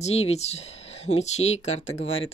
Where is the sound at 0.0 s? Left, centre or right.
Left.